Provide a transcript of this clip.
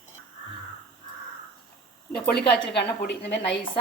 இந்த புளிக்காய்ச்சலுக்கான பொடி இந்த மாதிரி நைஸாக.